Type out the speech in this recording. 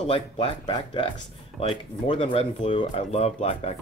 Like black back decks, like more than red and blue. I love black back.